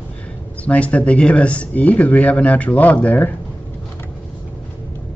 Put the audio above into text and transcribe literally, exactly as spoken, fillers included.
It's nice that they gave us e because we have a natural log there.